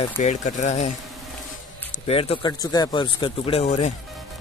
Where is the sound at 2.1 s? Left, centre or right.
Left.